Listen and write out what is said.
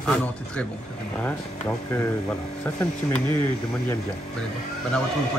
Ah non, sé trè bon, sé trè bon. Hein, donk, voilà. Sa, sé in ti meni, demoun i èm bien. Bin, bon. Bin, nou artrouv in